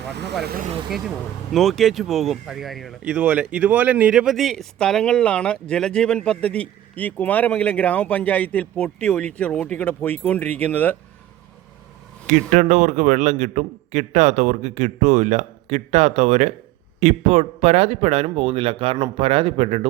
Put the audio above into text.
വന്ന് പലപ്പോഴും നോക്കിയേച്ച് പോകും. നോക്കിയേച്ചു പോകും അധികാരികൾ. ഇതുപോലെ നിരവധി സ്ഥലങ്ങളിലാണ് ജലജീവൻ പദ്ധതി ഈ കുമാരമംഗലം ഗ്രാമപഞ്ചായത്തിൽ പൊട്ടി ഒലിച്ച് റോട്ടിൽ കൂടെ പോയിക്കൊണ്ടിരിക്കുന്നത്. കിട്ടേണ്ടവർക്ക് വെള്ളം കിട്ടും, കിട്ടാത്തവർക്ക് കിട്ടുകയില്ല. കിട്ടാത്തവർ ഇപ്പോൾ പരാതിപ്പെടാനും പോകുന്നില്ല. കാരണം പരാതിപ്പെട്ടിട്ട്.